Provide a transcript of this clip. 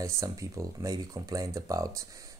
Some people maybe complained about